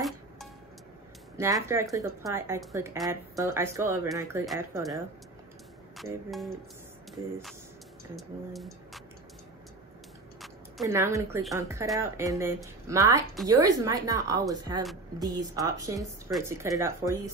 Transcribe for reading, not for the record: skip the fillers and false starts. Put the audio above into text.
Now after I click apply, I click add photo. I scroll over and I click add photo. Favorites, this, add one. And now I'm gonna click on cutout, and then yours might not always have these options for it to cut it out for you.